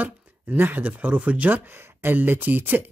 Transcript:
نحذف حروف الجر التي تأتي.